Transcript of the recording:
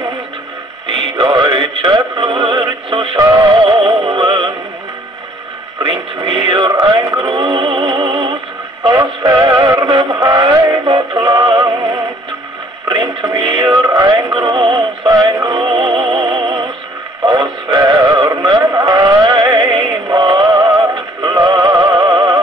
Die deutsche Flur zu schauen, bringt mir ein Gruß aus fernem Heimatland, bringt mir ein Gruß aus fernem Heimatland.